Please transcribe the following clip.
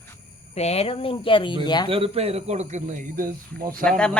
പേരൊന്നും എനിക്കറിയില്ല. വെറുതെ ഒരു പേര് കൊടുക്കുന്നത് ഇത്. ഇതൊക്കെ.